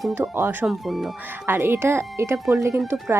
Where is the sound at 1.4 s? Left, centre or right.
Right.